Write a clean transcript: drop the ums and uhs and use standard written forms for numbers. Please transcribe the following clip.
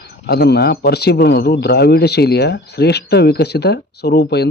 ಅದನ್ನು ಪರ್ಸಿ ಬ್ರೌನರು ದ್ರಾವಿಡ ಶೈಲಿಯ ಶ್ರೇಷ್ಠ ವಿಕಸಿತ ಸ್ವರೂಪ ಎಂದು.